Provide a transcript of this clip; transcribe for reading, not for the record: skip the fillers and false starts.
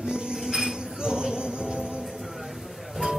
Mejor.